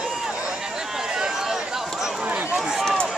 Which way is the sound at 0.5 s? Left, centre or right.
Centre.